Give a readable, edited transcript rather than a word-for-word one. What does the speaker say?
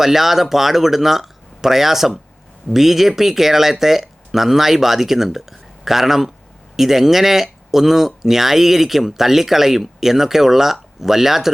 വല്ലാതെ പാടുപെടുന്ന പ്രയാസം BJP കേരളത്തെ നന്നായി ബാധിക്കുന്നുണ്ട്. കാരണം ഇതെങ്ങനെ ഒന്ന് ന്യായീകരിക്കും, തള്ളിക്കളയും എന്നൊക്കെയുള്ള വല്ലാത്തൊരു.